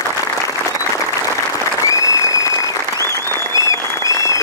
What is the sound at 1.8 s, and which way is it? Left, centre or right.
Applause, left.